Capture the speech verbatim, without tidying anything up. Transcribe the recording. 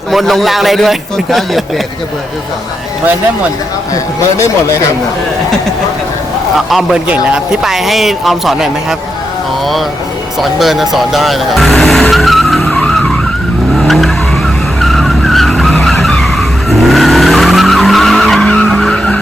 บนลงล่างได้ด้วย ส้นเท้าเหยียบเบรกก็จะ burn ด้วยสอง burn ได้หมด burn ได้หมดเลยครับ ออม burn เก่งนะครับ พี่ไปให้ออมสอนหน่อยไหมครับ อ๋อ สอน burn นะสอนได้นะครับ